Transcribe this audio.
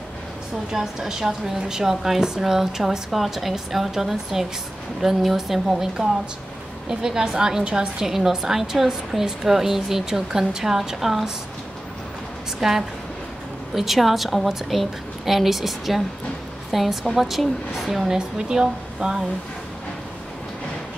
So just a short review to show guys the Travis Scott X Air Jordan 6, the new sample we got. If you guys are interested in those items, please feel easy to contact us. Skype, WeChat or WhatsApp. And this is Jen. Thanks for watching. See you next video. Bye.